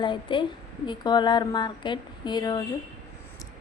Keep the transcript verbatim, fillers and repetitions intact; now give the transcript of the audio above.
అయితే ఈ కోలార్ మార్కెట్ ఈరోజు.